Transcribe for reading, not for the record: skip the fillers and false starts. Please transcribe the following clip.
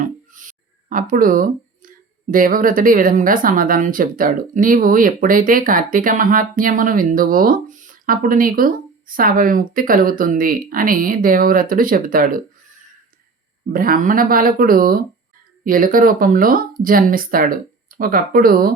అప్పుడు దేవవ్రతుడు ఈ విధంగా సమాధానం చెబుతాడు. నీవు ఎప్పుడైతే కార్తీక మహాత్మ్యమును విందువో అప్పుడు నీకు శాప విముక్తి కలుగుతుంది అని దేవవ్రతుడు చెబుతాడు. బ్రాహ్మణ బాలకుడు ఎలుక రూపంలో జన్మిస్తాడు. ఒకప్పుడు.